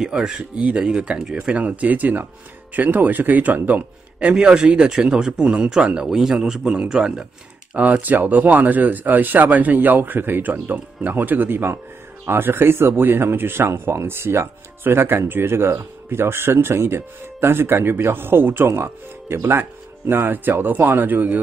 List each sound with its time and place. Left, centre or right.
0.0 s a man's voice: centre
7.7 s speech: right